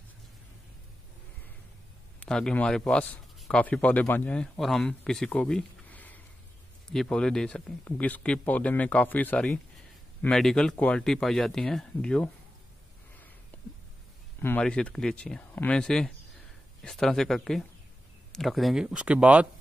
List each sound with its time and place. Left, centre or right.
2.1 s speech: centre
14.4 s speech: centre